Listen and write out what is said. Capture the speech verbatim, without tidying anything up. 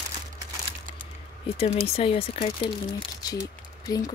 E também saiu essa cartelinha aqui de brinco.